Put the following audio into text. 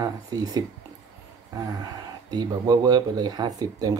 40ตีแบบเวอร์ๆไปเลย50เต็ม